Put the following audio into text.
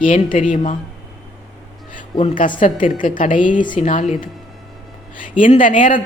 ஏன் தெரியுமா? உன் கஷ்டத்திற்கு கடைசி நாள் இது. இந்த நேரத்தில்.